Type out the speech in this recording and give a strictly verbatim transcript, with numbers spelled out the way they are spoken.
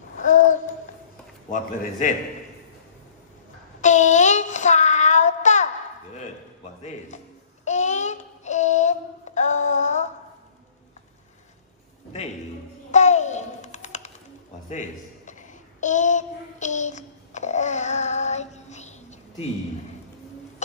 What letter is it? T sound. Good. What's this? It is a Tail. T. What's this? It is a T.